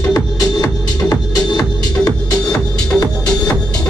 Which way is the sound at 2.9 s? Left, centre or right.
Centre.